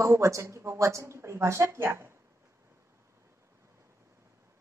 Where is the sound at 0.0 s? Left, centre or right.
Right.